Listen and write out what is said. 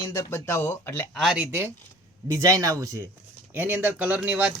અંદર બતાવો એટલે આ રીતે ડિઝાઇન આવશે. એની અંદર કલરની વાત.